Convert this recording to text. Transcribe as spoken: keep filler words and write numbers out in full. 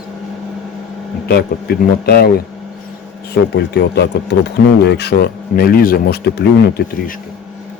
Отак от підмотали. Сопельки отак от пропхнули, якщо не лізе, можете плюнути трішки.